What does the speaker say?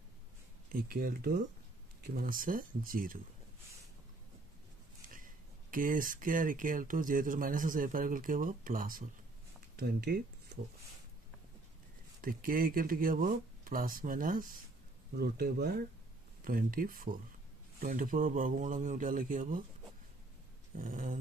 Equal to কিমান আছে? 0। K square equal to, যিহেতু মাইনাছ আছে, এইপাৰে গ'লে কি হ'ব? প্লাছ হ'ল 24। তে কে ইকুৱেল টু কি হ'ব? Plus minus root over 24। 24ৰ বৰ্গমূল আমি উলিয়ালে কি হ'ব?